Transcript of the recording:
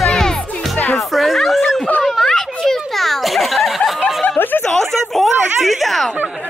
Her friends. I want to pull my tooth out. Let's just all start pulling our teeth out.